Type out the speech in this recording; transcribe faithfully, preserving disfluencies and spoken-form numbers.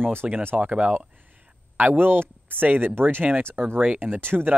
Mostly gonna talk about. I will say that bridge hammocks are great, and the two that